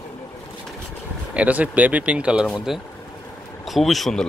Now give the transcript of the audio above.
এটা হচ্ছে baby pink কালারের মধ্যে, খুবই সুন্দর।